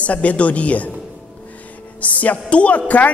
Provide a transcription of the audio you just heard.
Sabedoria. Se a tua carne